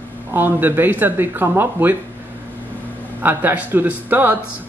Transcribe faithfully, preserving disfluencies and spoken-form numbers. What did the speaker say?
On the base that they come up with, attached to the studs.